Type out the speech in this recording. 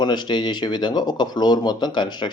Stay చేసే విధంగా ఒక ఫ్లోర్ మొత్తం కన్స్ట్రక్షన్.